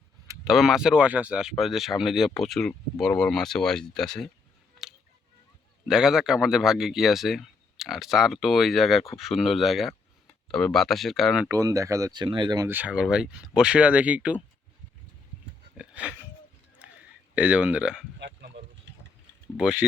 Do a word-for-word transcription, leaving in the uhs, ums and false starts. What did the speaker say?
তবে মাছের ওয়াশ আছে আশপাশ দিয়ে, সামনে দিয়ে প্রচুর বড় বড় মাছের ওয়াশ দিতে আছে। দেখা যাক আমাদের ভাগ্যে কি আছে। আর চার তো এই জায়গায় খুব সুন্দর জায়গা, তবে বাতাসের কারণে টোন দেখা যাচ্ছে না। এই যে আমাদের সাগর ভাই, বসিরা দেখি একটু। এই যে বন্ধুরা বসি।